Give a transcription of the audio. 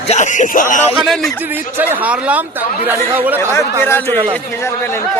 আমরা ওখানে নিজের ইচ্ছাই হারলাম, বিরিয়ানি খাবো বলে তারপর তাড়াতাড়ি চলে এলাম।